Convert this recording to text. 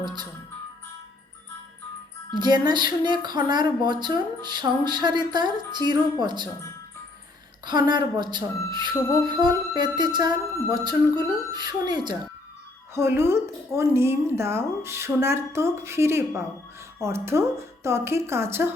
বচন। জেনা শুনে খনার বচন, সংসারে তার চিরপচন। খনার বচন, শুভফল পেতে চান, বচনগুলো শুনে যান। হলুদ ও নিম দাও, সোনার ত্বক ফিরে পাও। অর্থ, ত্বকে কাঁচা।